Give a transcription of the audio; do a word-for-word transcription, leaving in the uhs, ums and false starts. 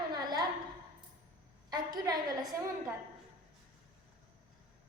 कोनाला acute angle असे म्हणतात.